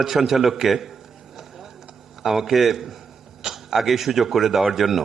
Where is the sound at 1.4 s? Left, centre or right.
Centre.